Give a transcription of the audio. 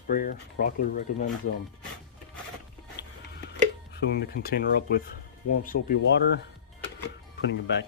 Sprayer. Rockler recommends filling the container up with warm soapy water, putting it back